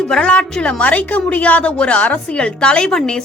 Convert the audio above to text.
வரலாற்றுல மறைக்க முடியாத ஒரு அரசியல் தலைவன்னே.